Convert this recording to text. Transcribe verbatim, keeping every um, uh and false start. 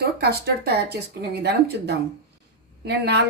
Custard తయారు చేసుకునే విధానం చూద్దాం. నేను నాలుగు.